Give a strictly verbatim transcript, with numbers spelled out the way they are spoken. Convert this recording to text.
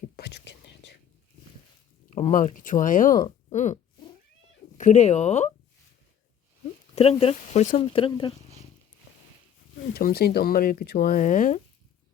이뻐 죽겠네 아주. 엄마 그렇게 좋아요? 응. 그래요? 응? 드랑드랑 벌써 드랑드랑. 점순이도 엄마를 이렇게 좋아해.